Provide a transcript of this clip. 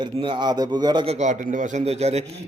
അതബുകേടൊക്കെ കാട്ടുന്നുണ്ട്. പക്ഷെ എന്താ വെച്ചാൽ